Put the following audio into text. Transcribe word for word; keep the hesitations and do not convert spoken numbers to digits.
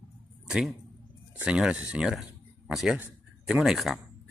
Sí, señores y señoras, así es. Tengo una hija.